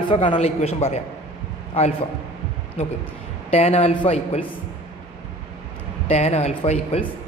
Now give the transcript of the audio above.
കാണാനുള്ള ഇക്വേഷൻ പറയാം. ആൽഫ നോക്ക്, tan alpha equals.